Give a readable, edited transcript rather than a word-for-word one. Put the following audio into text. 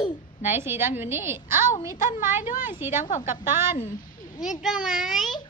ไหนสีดำอยู่นี่ เอ้า มีต้นไม้ด้วย สีดำของกัปตัน มีต้นไม้